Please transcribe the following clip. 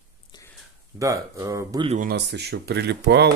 Да, были у нас еще прилипалы.